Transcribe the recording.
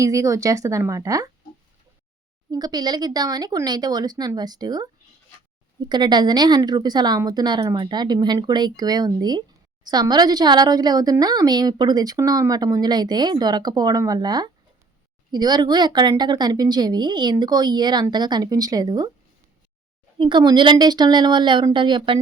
ఈజీగా వచ్చేస్తుంది అనమాట. ఇంకా పిల్లలకి ఇద్దామని కొన్ని అయితే ఒలుస్తున్నాను ఫస్ట్. ఇక్కడ డజనే 100 రూపీస్ అలా అమ్ముతున్నారనమాట. డిమాండ్ కూడా ఎక్కువే ఉంది. సమ్మర్ వచ్చి చాలా రోజులు అవుతున్నా మేము ఇప్పుడు తెచ్చుకున్నాం అనమాట ముంజులైతే, దొరక్కపోవడం వల్ల. ఇదివరకు ఎక్కడంటే అక్కడ కనిపించేవి, ఎందుకో ఈ ఇయర్ అంతగా కనిపించలేదు. ఇంకా ముంజులంటే ఇష్టం లేని వాళ్ళు ఎవరుంటారు చెప్పండి.